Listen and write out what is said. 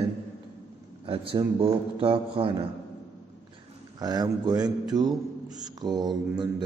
ئەچم بۆ قوتابخانە. I am going to school. من.